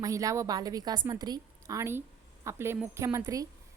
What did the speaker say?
महिला व बालविकास मंत्री आणि आपले मुख्यमंत्री.